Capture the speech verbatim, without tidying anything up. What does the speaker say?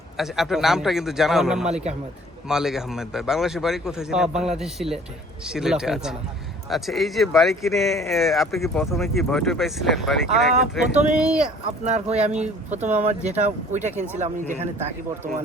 আচ্ছা, আপনার নামটা কিন্তু জানা হলো না। আমার নাম মালিক আহমেদ। মালিক আহমেদ ভাই, বাংলাদেশের বাড়ি কোথায় ছিলেন? আহ, বাংলাদেশ সিলেটে। সিলেটে। আচ্ছা আচ্ছা, এই যে বাড়ি কিনে আহ, আপনি কি প্রথমে কি ভয় টয় পাইছিলেন বাড়ি কেনার আহ, ক্ষেত্রে? প্রথমেই আপনার হয়ে আমি প্রথমে আমার যেটা ওইটা কিনছিলাম, আমি যেখানে থাকি বর্তমানে।